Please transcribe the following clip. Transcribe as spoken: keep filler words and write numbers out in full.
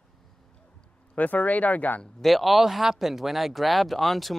with a radar gun. They all happened when I grabbed onto